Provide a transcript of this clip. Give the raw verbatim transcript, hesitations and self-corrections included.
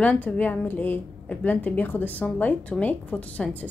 Plant بيعمل إيه؟ ال plant بياخد ال sunlight to make photosynthesis.